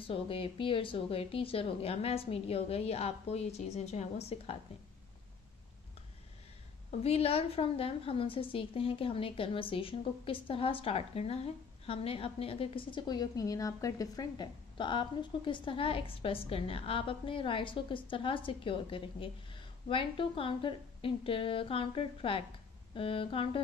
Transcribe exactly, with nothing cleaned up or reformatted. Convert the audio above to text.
हो गए, पीयर्स हो गए, टीचर हो गया, मैस मीडिया हो गया, ये आपको ये चीज़ें जो है वो सिखाते हैं। We learn from them, हम उनसे सीखते हैं कि हमने कन्वर्सेशन को किस तरह स्टार्ट करना है। हमने अपने अगर किसी से कोई ओपिनियन आपका डिफरेंट है तो आपने उसको किस तरह एक्सप्रेस करना है, आप अपने राइट्स को किस तरह सिक्योर करेंगे। When to counter counter track counter।